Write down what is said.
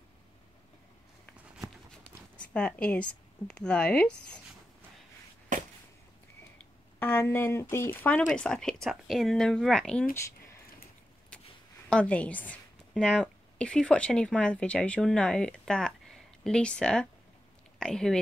So that is those. And then the final bits that I picked up in the range are these. Now, if you've watched any of my other videos, you'll know that Lisa, who